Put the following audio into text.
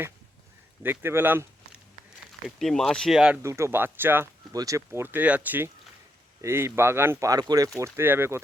দেখতে পেলাম একটি মাসি আর দুটো বাচ্চা বলছে পড়তে যাচ্ছি, এই বাগান পার করে পড়তে যাবে কোথাও।